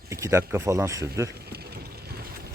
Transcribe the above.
2 dakika falan sürdü.